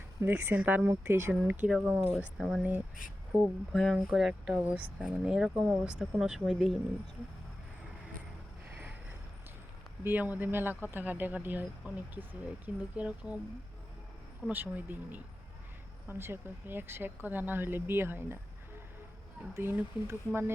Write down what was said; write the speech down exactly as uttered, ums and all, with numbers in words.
দেখছেন, তার মুখ থেকে শুনুন কীরকম অবস্থা, মানে খুব ভয়ঙ্কর একটা অবস্থা, মানে এরকম অবস্থা কোনো সময় দেখিনি। বিয়ের মধ্যে মেলা কথা কাটাকাটি হয়, অনেক কিছু হয়, কিন্তু এরকম কোনো সময় দিইনি। মানুষের একশো এক কথা না হইলে বিয়ে হয় না, কিন্তু ইনু কিন্তু মানে।